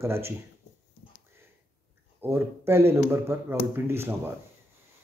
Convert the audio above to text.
कराची और पहले नंबर पर रावलपिंडी इस्लामाबाद।